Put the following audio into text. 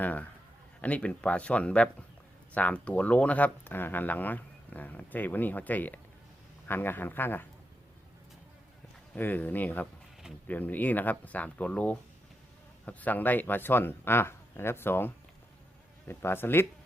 อันนี้เป๋นป๋าช่อนแบบ 3 ตั๋วโลนะครับ หันหลังมา ใจ้วันนี้เฮาใจ้หันก่ะ หันข้างก่ะ เออ นี่ครับ เป๋นแบบนี้นะครับ 3 ตั๋วโล ครับ สั่งได้ป๋าช่อน อันดับสอง เป๋นป๋าสลิด